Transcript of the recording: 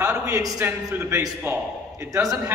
How do we extend through the baseball? It doesn't